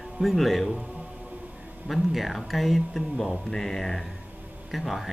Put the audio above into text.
Nguyên liệu: bánh gạo, cây tinh bột nè, các loại.